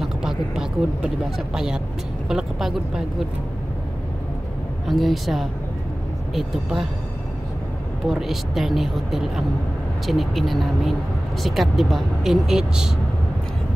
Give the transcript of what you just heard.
Walang kapagod-pagod, palibasa payat. Walang kapagod-pagod. Hanggang sa ito pa, 4 Star Hotel ang chinek-in na namin. Sikat, di ba? NH.